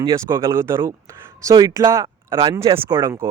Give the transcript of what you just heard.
చేసుకోగలుగుతారు. సో ఇట్లా రన్ చేసుకోవడం.